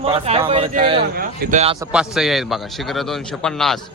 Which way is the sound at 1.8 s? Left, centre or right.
Centre.